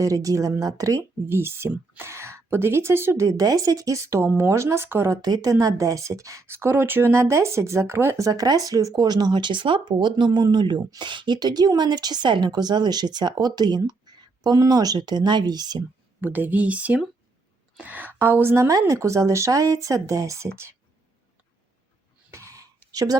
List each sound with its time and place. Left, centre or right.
0.0 s speech: right
1.3 s a woman's voice: right
5.2 s a woman's voice: right
8.3 s speech: right
16.2 s a woman's voice: right
22.3 s a sound: right